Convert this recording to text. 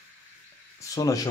Son aşama.